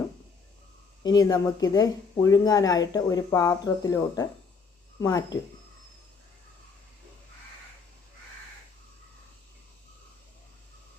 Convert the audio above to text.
ഇനി നമുക്കിത് പുഴുങ്ങാനായിട്ട് ഒരു പാത്രത്തിലോട്ട് മാറ്റും.